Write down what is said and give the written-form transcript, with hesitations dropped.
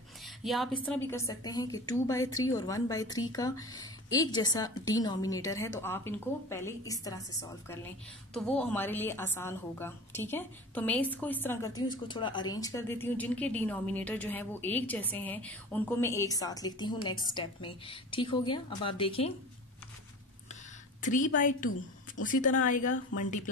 या आप इस तरह भी कर सकते हैं कि 2/3 और 1/3 का एक जैसा डिनोमिनेटर है तो आप इनको पहले इस तरह से सॉल्व कर लें तो वो हमारे लिए आसान होगा। ठीक है, तो मैं इसको इस तरह करती हूँ, इसको थोड़ा अरेंज कर देती हूँ। जिनके डिनोमिनेटर जो है वो एक जैसे हैं उनको मैं एक साथ लिखती हूँ नेक्स्ट स्टेप में। ठीक हो गया। अब आप देखें 3/2 उसी तरह आएगा, मल्टीप्लाई।